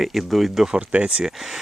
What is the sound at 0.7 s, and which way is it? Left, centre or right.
Speech, right.